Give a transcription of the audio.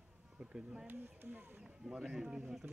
మరి.